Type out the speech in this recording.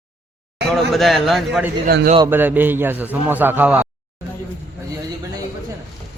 થોડોક બધા લંચ પાડી દીધા ને જો બધા બેસી ગયા છે સમોસા ખાવા. હજી હજી બનાવી પડશે ને.